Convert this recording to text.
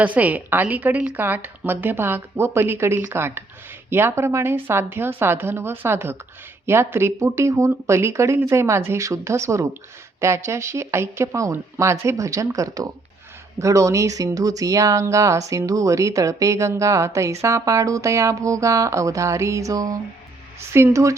तसे अलीकडील काठ, मध्यभाग व पलीकडील काठ याप्रमाणे साध्य, साधन व साधक या त्रिपुटीहून पलीकडील जे माझे शुद्ध स्वरूप त्याच्याशी ऐक्य पावून माझे भजन करतो. घडोनी सिंधूचिया अंगा, सिंधूवरी तळपे गंगा, तैसा पाडू तया भोगा अवधारी जो. सिंधू.